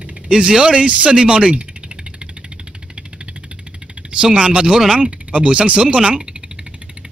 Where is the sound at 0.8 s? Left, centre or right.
Right.